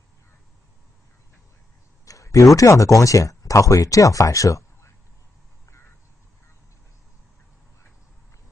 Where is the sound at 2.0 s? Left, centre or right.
Left.